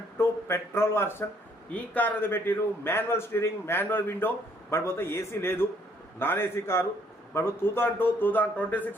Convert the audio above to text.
2 petrol version. ఈ car అది పెట్టిరు. Manual steering, manual window, but పోతే ఏసీ లేదు, non AC car. But 2002, 2026.